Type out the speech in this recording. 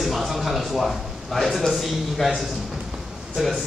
马上看得出来，来，这个 C 应该是什么？这个 C。